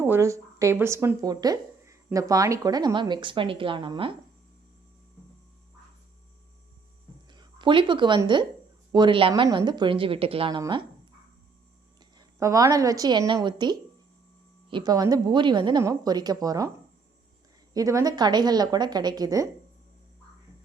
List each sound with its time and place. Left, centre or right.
0.0 s speech: centre
7.3 s speech: centre
11.9 s a woman's voice: centre
17.7 s speech: centre